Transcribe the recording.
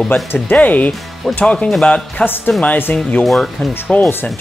But today, we're talking about customizing your control center.